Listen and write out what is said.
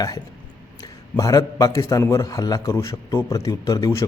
आहेत. भारत पाकिस्तानवर हल्ला करू शकतो, प्रतिउत्तर देऊ शकतो.